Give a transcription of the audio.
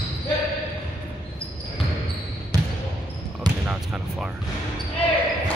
Okay, now it's kind of far.